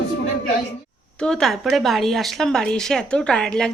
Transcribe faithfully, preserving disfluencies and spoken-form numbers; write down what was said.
তো তারপরে বাড়ি আসলাম, বাড়ি এসে এত টায়ার্ড লাগছে।